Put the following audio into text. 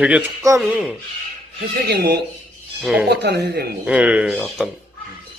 되게 촉감이 회색이 뭐 뻣뻣한 회색 뭐. 예, 약간.